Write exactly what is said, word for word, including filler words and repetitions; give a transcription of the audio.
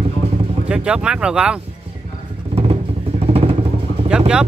Chớp chớp mắt rồi con. Chớp chớp.